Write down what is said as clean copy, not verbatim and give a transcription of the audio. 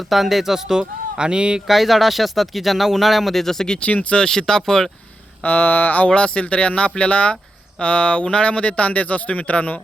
ताण द्यायचा असतो. आणि काही झाडं अशी असतात की ज्यांना उन्हाळ्यामध्ये, जसं की चिंच, सीताफळ, आवळा असेल तर यांना आपल्याला उन्हाळ्यामध्ये ताण द्यायचा असतो मित्रांनो.